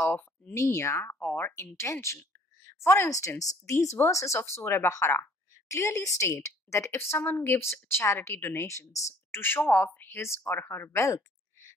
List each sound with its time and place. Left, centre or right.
0.0 s a sound: left
0.6 s speech: left
1.2 s speech: left
1.5 s a woman's voice: left
9.3 s speech: left